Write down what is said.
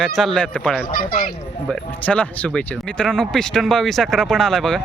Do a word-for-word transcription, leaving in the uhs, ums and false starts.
काय चाललंय आता पळायला? बरं, चला, शुभेच्छा. मित्रांनो, पिस्टन बावीस अकरा पण आलाय बघा.